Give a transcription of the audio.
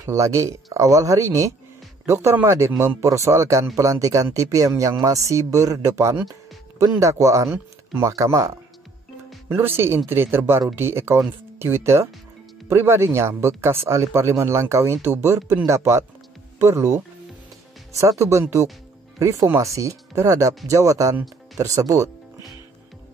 Lagi, awal hari ini, Dr. Mahathir mempersoalkan pelantikan TPM yang masih berdepan pendakwaan mahkamah. Menerusi entri terbaru di akaun Twitter pribadinya, bekas ahli parlimen Langkawi itu berpendapat perlu satu bentuk reformasi terhadap jawatan tersebut.